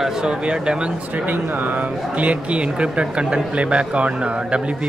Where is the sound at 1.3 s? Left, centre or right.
Right.